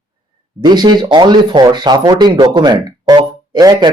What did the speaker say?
This is only for supporting document of A.